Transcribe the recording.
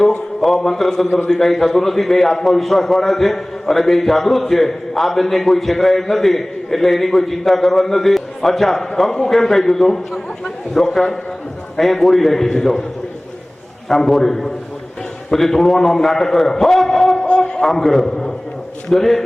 હવે મંત્ર તંત્રથી કંઈ થતું નથી. બે આત્મવિશ્વાસ વાળા છે અને બે જાગૃત છે. આ બંને કોઈ છેતરાય એમ નથી, એટલે એની કોઈ ચિંતા કરવાની નથી. અચ્છા, કંકુ કેમ કહી દીધું ડોક્ટર? અહીંયા ગોળી રાખી છે, જો આમ ગોળી. પછી ધૂણવાનું આમ નાટક કરે, હો આમ કરે દરેક.